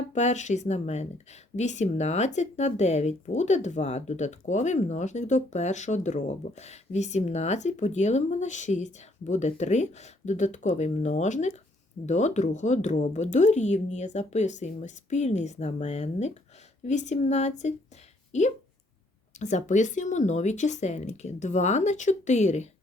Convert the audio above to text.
Перший знаменник. 18 на 9 буде 2, додатковий множник до першого дробу. 18 поділимо на 6, буде 3, додатковий множник до другого дробу. Дорівнює, записуємо спільний знаменник 18 і записуємо нові чисельники. 2 на 4.